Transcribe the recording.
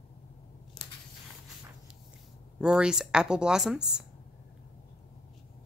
Rory's Apple Blossoms.